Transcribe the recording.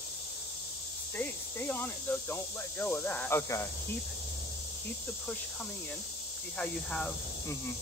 Stay on it though. Don't let go of that. Okay. Keep the push coming in. See how you have